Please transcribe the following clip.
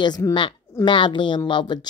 Is madly in love with